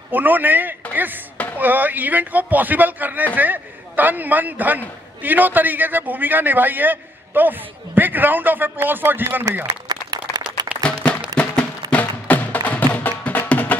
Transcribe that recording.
उन्होंने इस इवेंट को पॉसिबल करने से तन मन धन तीनों तरीके से भूमिका निभाई है। तो big round of applause for Jeevan भैया।